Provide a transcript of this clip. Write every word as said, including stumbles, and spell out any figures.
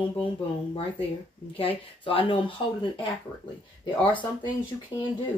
Boom, boom, boom, right there. Okay, so I know I'm holding it accurately. There are some things you can do.